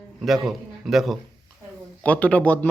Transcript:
দেখো দেখো কতটা বদমাশ।